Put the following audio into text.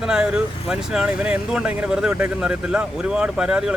ഒരു മനുഷ്യനാണ്. ഇവനെ എന്തുകൊണ്ടാണ് ഇങ്ങനെ വെറുതെ വിട്ടേക്കെന്ന് അറിയത്തില്ല. ഒരുപാട് പരാതികൾ.